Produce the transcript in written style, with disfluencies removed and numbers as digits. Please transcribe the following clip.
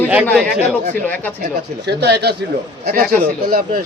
একজন ছিল। একা লোক ছিল, একা ছিল। একা ছিল। সে তো একা ছিল। একা ছিল। তাহলে আপনার।